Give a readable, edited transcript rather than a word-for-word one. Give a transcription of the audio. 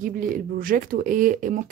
لي ال project وإيه ممكن.